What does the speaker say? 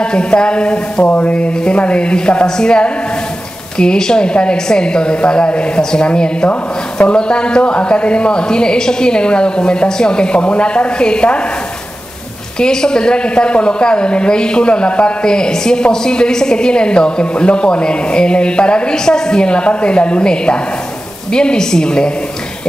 Que están por el tema de discapacidad, que ellos están exentos de pagar el estacionamiento. Por lo tanto, acá tenemos, ellos tienen una documentación que es como una tarjeta, que eso tendrá que estar colocado en el vehículo, en la parte, si es posible, dice que tienen dos, que lo ponen en el parabrisas y en la parte de la luneta, bien visible.